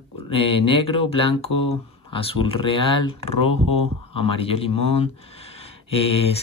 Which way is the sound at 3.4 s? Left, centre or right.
Left.